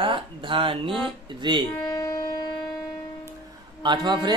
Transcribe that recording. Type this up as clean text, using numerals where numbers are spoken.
धा नी रे। आठवां फ्रेज।